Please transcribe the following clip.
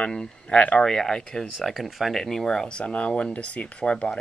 At REI because I couldn't find it anywhere else, and I wanted to see it before I bought it.